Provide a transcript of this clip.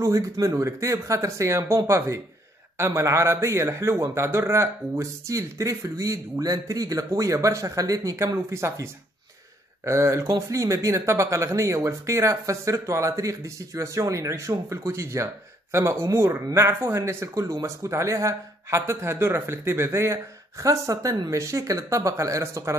هجت منه الكتاب خاطر c'est un bon pavé. اما العربية الحلوة متاع دره و style très fluide و l'intrigue القوية برشا خلتني نكملوا فيسع فيسع. ال conflit ما بين الطبقة الغنية والفقيره فسرته على طريق des situations اللي نعيشوهم في ال quotidien. ثم أمور نعرفوها الناس الكل ومسكوت عليها حطتها دره في الكتاب هذايا، خاصة مشاكل الطبقة الارستقراطيه.